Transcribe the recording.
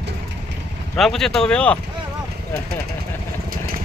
Ram ko che to ve o.